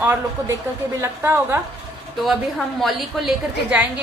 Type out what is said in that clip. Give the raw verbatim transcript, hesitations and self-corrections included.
और लोग को देख करके भी लगता होगा। तो अभी हम मौली को लेकर के जाएंगे।